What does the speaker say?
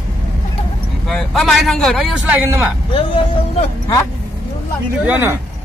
ओमफ्राय माहाय थांगोन? ओइयावसो लायगोन नामा? हा बेयावनो।